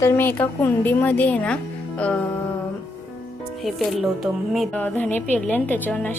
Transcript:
तर मी एका कुंडीमध्ये ना हे पेरलं होतं, मी धने पेरले आणि त्याच्यावर.